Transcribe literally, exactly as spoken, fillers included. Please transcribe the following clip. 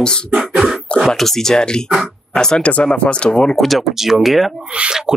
But usijali. Asante sana first of all kuja kujiongea.